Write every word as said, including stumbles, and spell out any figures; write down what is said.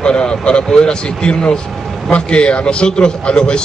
Para, para poder asistirnos más que a nosotros, a los vecinos.